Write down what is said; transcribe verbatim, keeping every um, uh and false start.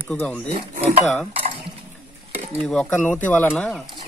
ఎక్కువగా ఉంది. ఒక ఈ ఒక్క నూతి వలన.